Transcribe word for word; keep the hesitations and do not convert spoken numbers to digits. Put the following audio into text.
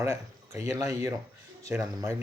மழை, கையெல்லாம் ஈரம். சரி, அந்த மாதிரி.